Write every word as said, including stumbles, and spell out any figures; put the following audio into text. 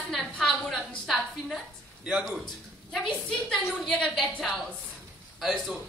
In ein paar Monaten stattfindet? Ja gut. Ja, wie sieht denn nun Ihre Wette aus? Also,